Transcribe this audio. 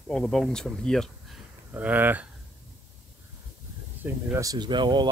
All the buildings from here. Same with this as well, all